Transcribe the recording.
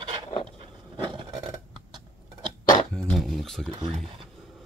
And that one looks like it.